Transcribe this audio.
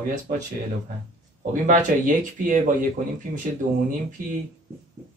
است با 45. خب این بچه 1 پی با 1.5 پی می‌شه 2.5 پی.